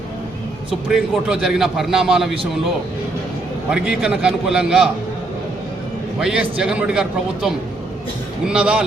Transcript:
సుప్రీంకోర్టులో జరిగిన పరిణామాల విషయంలో వర్గీకరణకు అనుకూలంగా వైఎస్ జగన్మోహన్ గారి ప్రభుత్వం ఉన్నదా?